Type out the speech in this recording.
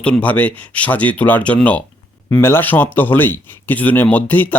নতুনভাবে সাজিয়ে তোলার জন্য। মেলা সমাপ্ত হলেই কিছুদিনের মধ্যেই।